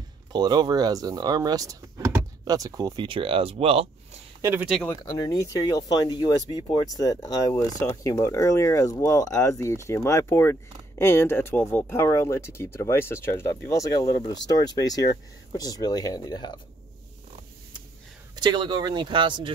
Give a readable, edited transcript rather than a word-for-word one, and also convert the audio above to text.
Pull it over as an armrest. That's a cool feature as well. And if we take a look underneath here, you'll find the USB ports that I was talking about earlier, as well as the HDMI port and a 12-volt power outlet to keep the devices charged up. You've also got a little bit of storage space here, which is really handy to have. If we take a look over in the passenger